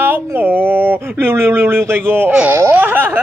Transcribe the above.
Ồ, liêu liêu liêu liêu Tiger.